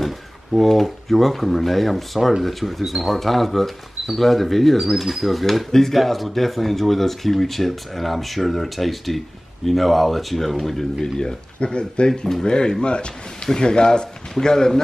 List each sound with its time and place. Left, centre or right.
0.0 s speech: centre
5.7 s speech: centre
5.9 s speech: centre
11.1 s a man's voice: left